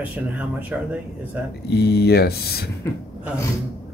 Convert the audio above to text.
Question, how much are they? Is that? Yes.